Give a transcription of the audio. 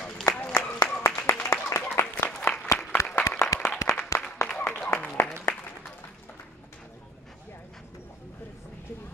I love this song too.